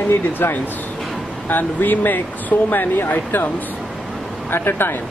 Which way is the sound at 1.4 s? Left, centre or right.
Left.